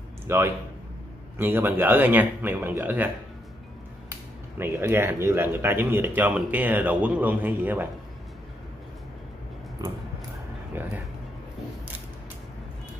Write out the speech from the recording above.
Rồi như các bạn gỡ ra nha, này các bạn gỡ ra, này gỡ ra hình như là người ta giống như là cho mình cái đồ quấn luôn hay gì các bạn. Gỡ ra.